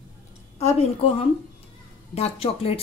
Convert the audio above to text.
अब इनको हम डार्क चॉकलेट।